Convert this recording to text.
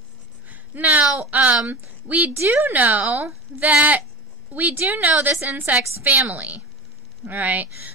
Now, we do know this insect's family, all right?